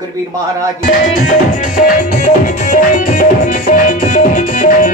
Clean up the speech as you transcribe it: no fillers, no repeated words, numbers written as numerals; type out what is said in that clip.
वीर महाराज।